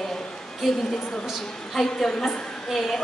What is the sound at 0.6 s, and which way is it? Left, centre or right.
Speech, centre.